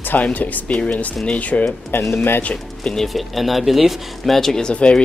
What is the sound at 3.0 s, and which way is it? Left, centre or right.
Speech, centre.